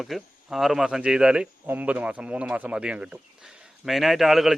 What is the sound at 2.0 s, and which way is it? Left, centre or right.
Speech, right.